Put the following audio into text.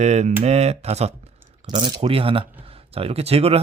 넷, 다섯. 그 다음에 고리 하나. 자, 이렇게 제거를.